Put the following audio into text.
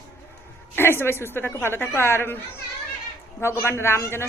সবাই সুস্থ থাকো, ভালো থাকো, আর ভগবান রাম যেন।